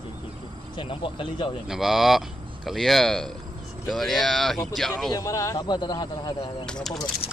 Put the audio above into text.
Okey. Chan, nampak kali hijau, Chan? Nampak. Clear. Tu dia hijau. Tak apa, tak tahan, tak tahan, tak tahan. No problem.